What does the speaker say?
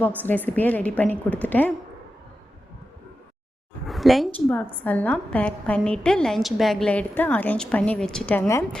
Box ரெசிபியை ready பண்ணி கொடுத்துட்டேன். லஞ்ச் பாக்ஸ் எல்லாம் பேக் பண்ணிவிட்டு லஞ்ச் பேக்கில் எடுத்து அரேஞ்ச் பண்ணி வச்சுட்டேங்க.